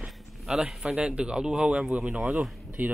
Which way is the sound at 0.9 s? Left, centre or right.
Centre.